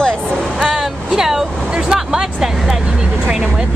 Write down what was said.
You know, there's not much that you need to train him with.